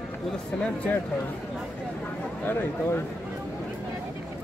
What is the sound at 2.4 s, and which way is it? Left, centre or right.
Speech, left.